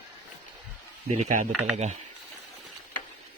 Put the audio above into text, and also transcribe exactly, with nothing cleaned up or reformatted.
Delikado talaga.